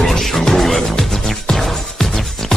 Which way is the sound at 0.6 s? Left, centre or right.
Centre.